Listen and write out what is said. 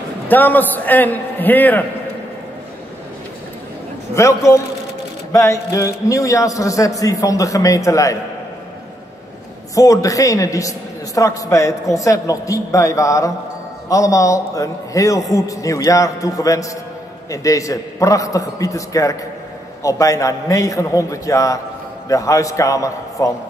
Dames en heren, welkom bij de nieuwjaarsreceptie van de gemeente Leiden. Voor degenen die straks bij het concert nog diep bij waren, allemaal een heel goed nieuwjaar toegewenst in deze prachtige Pieterskerk, al bijna 900 jaar de huiskamer van